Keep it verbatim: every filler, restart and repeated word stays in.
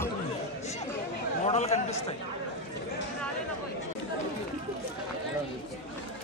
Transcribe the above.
ఓడలు కనిపిస్తాయి.